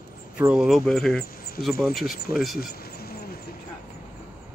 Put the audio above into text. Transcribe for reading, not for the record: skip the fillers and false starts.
For a little bit here. There's a bunch of places. The truck.